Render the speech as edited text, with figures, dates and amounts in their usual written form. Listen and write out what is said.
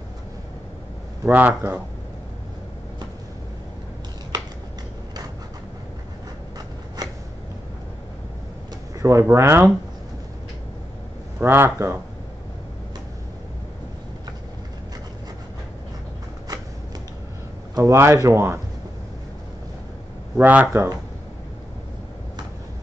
Rocco. Troy Brown. Rocco. Olajuwon. Rocco.